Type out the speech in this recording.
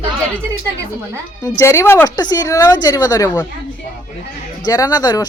ಜರಿವ ಅಷ್ಟು ಸೀರೆ ಜರಿವದವ್ರಿ ಅವು, ಜರನದವ್ರಿ.